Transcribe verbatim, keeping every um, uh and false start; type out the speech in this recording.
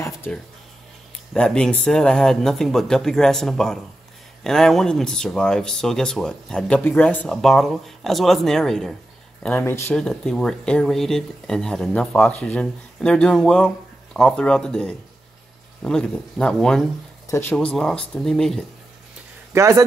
After. That being said, I had nothing but guppy grass in a bottle. And I wanted them to survive, so guess what? I had guppy grass, a bottle, as well as an aerator. And I made sure that they were aerated and had enough oxygen, and they were doing well all throughout the day. And look at it. Not one tetra was lost, and they made it. Guys, I